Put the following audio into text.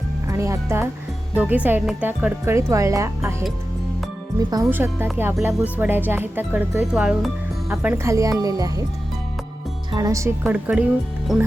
आणि आता दोघी साईडने त्या कडकडीत वाळल्या आहेत. तुम्ही पाहू शकता की आपल्या भुसवड्या ज्या आहेत त्या कडकडीत वाळून आपण खाली आणलेल्या आहेत. छान अशी कडकडीत.